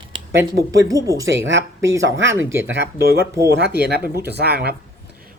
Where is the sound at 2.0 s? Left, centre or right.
Right.